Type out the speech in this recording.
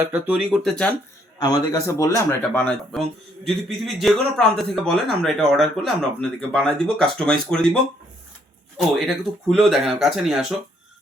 একটা তৈরি করতে চান, আমাদের কাছে বললে আমরা এটা বানাই, এবং যদি পৃথিবীর যে কোনো প্রান্ত থেকে বলেন, আমরা এটা অর্ডার করলে আমরা আপনাদেরকে বানাই দিব, কাস্টমাইজ করে দিব। ও, এটা কিন্তু খুলেও দেখেন, কাছে নিয়ে আসো।